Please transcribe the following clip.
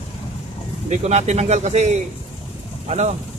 Hindi ko na tinanggal kasi ano,